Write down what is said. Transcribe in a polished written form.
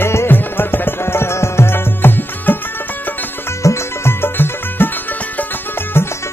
मत।